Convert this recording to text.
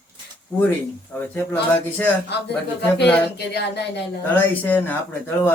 પૂરી. હવે થેપલા બાકી છે. બાકી થેપલા તળાય છે ને આપણે તળવા.